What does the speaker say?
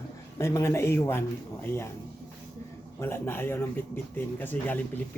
May mga naiwan. O, ayan. Wala na, ayaw ng bitbitin kasi galing Pilipinas.